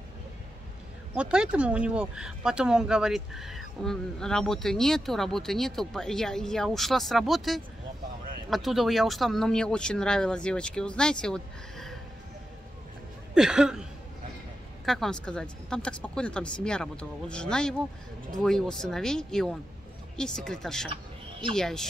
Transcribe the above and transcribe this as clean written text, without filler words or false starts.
Вот поэтому у него, потом он говорит, работы нету, работы нету. Я ушла с работы, оттуда я ушла, но мне очень нравилось, девочки. Вы знаете, вот, как вам сказать, там так спокойно, там семья работала. Вот жена его, двое его сыновей и он, и секретарша, и я еще.